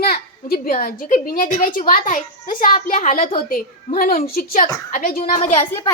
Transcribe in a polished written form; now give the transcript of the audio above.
म्हणजे जे काही बिना दिव्याची वात आहे तसे आपले हालत होते. म्हणून शिक्षक आपल्या जीवनामध्ये असले पाहिजे.